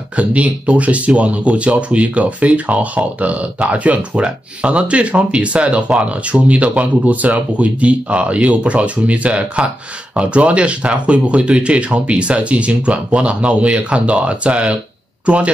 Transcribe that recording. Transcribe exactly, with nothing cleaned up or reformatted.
肯定都是希望能够交出一个非常好的答卷出来啊。那这场比赛的话呢，球迷的关注度自然不会低啊，也有不少球迷在看啊。中央电视台会不会对这场比赛进行转播呢？那我们也看到啊，在中央电